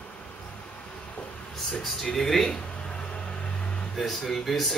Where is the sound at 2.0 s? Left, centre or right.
Centre.